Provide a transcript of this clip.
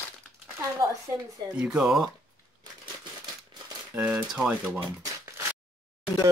I got a Simpsons. You got a tiger one.